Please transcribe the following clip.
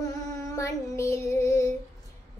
മണ്ണിൽ.